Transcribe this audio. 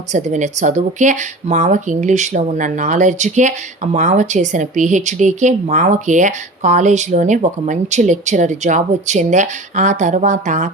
చదివిన చదువుకే, మామకి ఇంగ్లీష్లో ఉన్న నాలెడ్జ్కే, మామ చేసిన పిహెచ్డికి మామకి కాలేజ్లోనే ఒక మంచి లెక్చరర్ జాబ్ వచ్చింది. ఆ తర్వాత.